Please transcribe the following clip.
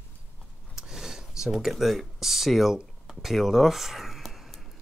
So we'll get the seal peeled off.